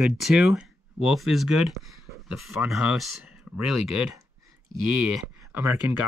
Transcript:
Good too. Wolf is good. The Funhouse, really good. Yeah. American